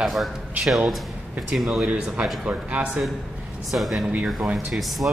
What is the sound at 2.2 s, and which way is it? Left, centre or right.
Speech, centre.